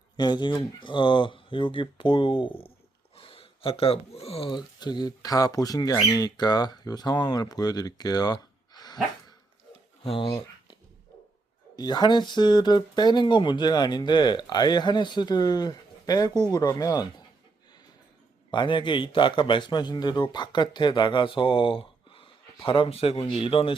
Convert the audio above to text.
예, 지금 여기 아까 저기 다 보신 게 아니니까 요 상황을 보여드릴게요. 이 하네스를 빼는 건 문제가 아닌데 아예 하네스를 빼고 그러면 만약에 이따 아까 말씀하신 대로 바깥에 나가서 바람 쐬고 이제 이러는.